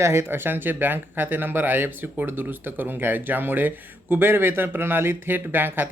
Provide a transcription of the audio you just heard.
आहेत अशांचे बँक खाते number, IFSC code दुरुस्त करून घ्यावे, ज्यामुळे कुबेर वेतन प्रणाली थेट बँक खात्यात.